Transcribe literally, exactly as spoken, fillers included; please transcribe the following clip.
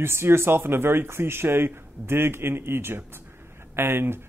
You see yourself in a very cliche dig in Egypt, and